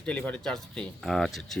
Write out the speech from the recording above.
Delivery charge free. আচ্ছা, ঠিক।